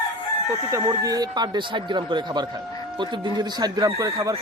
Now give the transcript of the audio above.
প্রতিটা মুরগি per day 60 গ্রাম করে খাবার খায়। প্রতিদিন যদি 60 গ্রাম করে খাবার।